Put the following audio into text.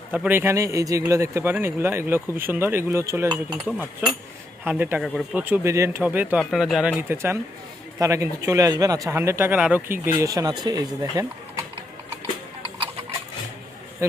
তারপরে এখানে এই যে এগুলো দেখতে পারেন, এগুলো খুবই সুন্দর। এগুলো চলে আসবে কিন্তু মাত্র 100 টাকা করে। প্রচুর ভেরিয়েন্ট হবে, তো আপনারা যারা নিতে চান তারা কিন্তু চলে আসবেন। আচ্ছা, 100 টাকার আরও কি ভেরিয়েশন আছে, এই যে দেখেন।